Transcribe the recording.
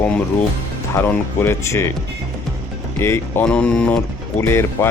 রূপ ধারণ করেছে। এই অনন্য কুলের।